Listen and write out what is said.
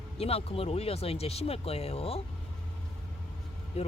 이만큼을 올려서 이제 심을 거예요.